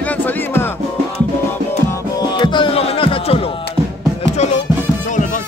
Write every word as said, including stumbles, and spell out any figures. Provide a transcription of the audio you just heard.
Alianza Lima. ¿Qué tal el homenaje a Cholo? El Cholo. Cholo, el.